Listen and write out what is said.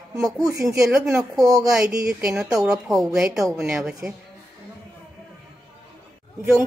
ꯃꯀꯨꯁꯤꯡꯁꯦ ꯂꯣꯏꯅ ꯈꯣꯛꯑꯒ ꯑꯩꯗꯤ ꯀꯩꯅꯣ ꯇꯧꯔ ꯐꯧꯒꯦ ꯍꯥꯏ ꯇꯧꯕꯅꯦꯕ ꯁꯦ꯫